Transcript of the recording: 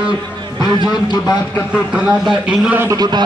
Belgium की बात करते, कनाडा, इंग्लैंड की बात।